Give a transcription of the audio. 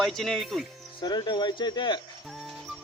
व्हायची नाही इथून. सरळ ठेवायचे ते.